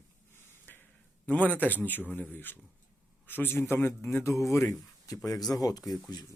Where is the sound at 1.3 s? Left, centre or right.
Left.